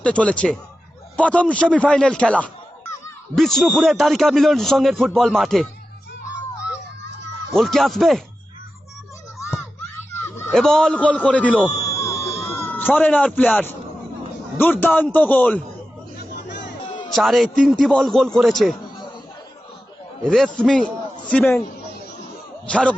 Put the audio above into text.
চলেছে প্রথম সেমিফাইনাল খেলা বিষ্ণুপুরের দ্বারিকা মিলন সংঘের ফুটবল মাঠে। গোল কি আসবে? এ বল গোল করে দিল ফরেনার প্লেয়ার, দুর্দান্ত গোল। চারে তিনটি বল গোল করেছে রেশমি সিমেন্ট ঝাড়গ্রাম।